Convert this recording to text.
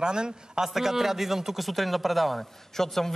Ранен, аз така трябва да идвам тук сутрин на предаване. Защото съм